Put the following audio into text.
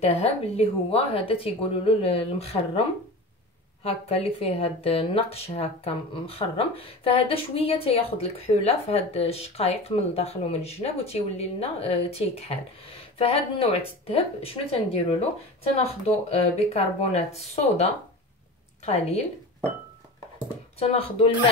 الذهب اللي هو هذا تيقولوا له المخرم، هكا اللي فيه هاد النقش هكا مخرم، فهذا شوية تياخذ الكحوله في هاد الشقايق من الداخل ومن الجناب وتيولي لنا تيكحل. فهاد النوع الذهب شنو تنديروا له؟ تناخذوا بيكربونات الصودا قليل، تناخذوا الماء.